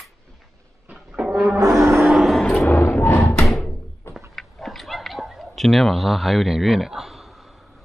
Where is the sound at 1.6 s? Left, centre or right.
Right.